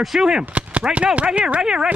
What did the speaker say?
Shoot him. Right, no, right here, right here, right